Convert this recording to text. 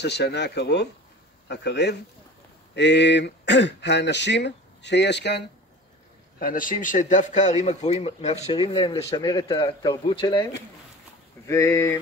השנה הקרוב, הקרב. האנשים שיש כאן, האנשים שדווקא ההרים הגבוהים מאפשרים להם לשמר את התרבות שלהם.